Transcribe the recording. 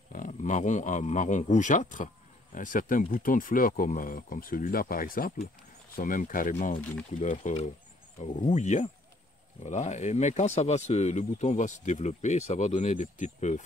hein, marron à marron rougeâtre. Hein, certains boutons de fleurs comme celui-là par exemple sont même carrément d'une couleur rouille. Voilà. Mais quand le bouton va se développer, ça va donner des petites